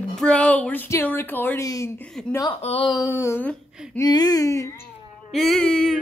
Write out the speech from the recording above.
Bro, we're still recording. No.